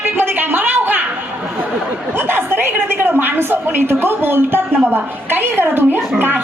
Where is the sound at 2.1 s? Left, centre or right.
Right.